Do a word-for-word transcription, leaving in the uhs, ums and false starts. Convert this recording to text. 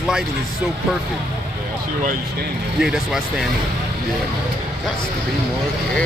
Lighting is so perfect. Yeah, I see why you stand there. Yeah, that's why I stand here. Yeah, man. That's three more.